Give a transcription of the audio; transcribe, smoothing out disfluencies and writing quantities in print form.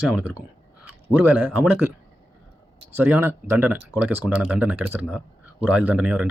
அவனுக்கு இருக்கும். ஒருவேளை அவனுக்கு சரியான தண்டனை, கொலை கேஸ்க்கு உண்டான தண்டனை கிடைச்சிருந்தா, ஒரு ஆயுள் தண்டனையோ 2.